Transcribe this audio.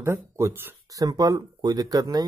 कुछ। सिंपल, कोई दिक्कत नहीं।